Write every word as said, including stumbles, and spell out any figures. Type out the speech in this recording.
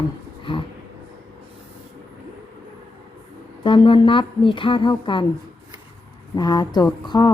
นะคะ จำนวนนับมีค่าเท่ากัน นะคะโจทย์ข้อ